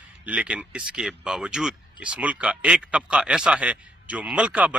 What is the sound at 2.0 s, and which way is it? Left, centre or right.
A man's voice, right.